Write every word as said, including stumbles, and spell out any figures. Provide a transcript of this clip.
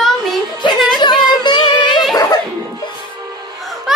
Me? Can you show me?